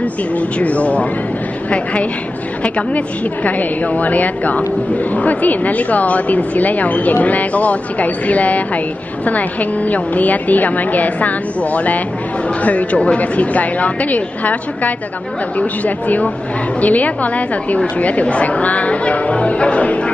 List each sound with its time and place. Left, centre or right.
0.6 s a woman's voice: left
3.4 s a woman's voice: left